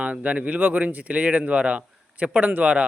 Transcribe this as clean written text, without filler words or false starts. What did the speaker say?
దాని విలువ గురించి తెలియజేయడం ద్వారా, చెప్పడం ద్వారా.